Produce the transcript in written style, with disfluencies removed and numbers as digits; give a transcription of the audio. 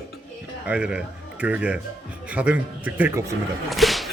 아이들의 교육에 하등 득될 거 없습니다.